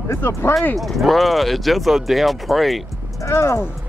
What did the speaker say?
It's a prank. Bruh, it's just a damn prank. Oh.